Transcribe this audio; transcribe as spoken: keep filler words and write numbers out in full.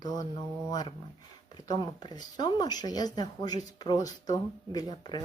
До норми. При тому, при всьому, що я знаходжусь просто біля природи.